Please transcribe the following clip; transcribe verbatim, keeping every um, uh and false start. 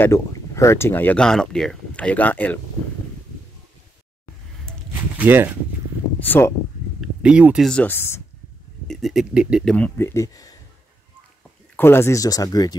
Do her thing and you're gone up there and you're gonna help. Yeah. So the youth is just the, the, the, the, the, the Colaz is just a great